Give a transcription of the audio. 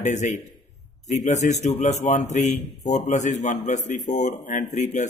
Is 8. 3 plus is 2 plus 1 3, 4 plus is 1 plus 3 4, and 3 plus.